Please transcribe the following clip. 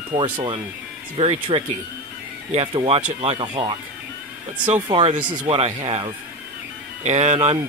Porcelain. It's very tricky. You have to watch it like a hawk. But so far, this is what I have. And I'm